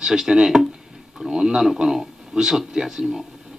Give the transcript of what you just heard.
そしてね、この女の子の嘘ってやつにも。